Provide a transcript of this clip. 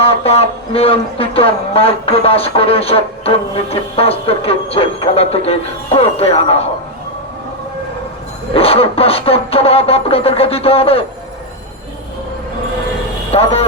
তাপ নিয়ন্ত্রিত মাইক্রোবাস করে এসব দুর্নীতিবাজদেরকে জেলখানা থেকে কোর্টে আনা হয়? এসব প্রশ্নের জবাব আপনাদেরকে দিতে হবে। তাদের।